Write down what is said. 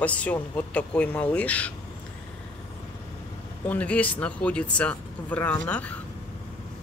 Спасен вот такой малыш. Он весь находится в ранах.